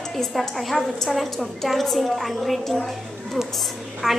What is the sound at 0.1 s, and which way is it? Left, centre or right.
A woman's voice, centre.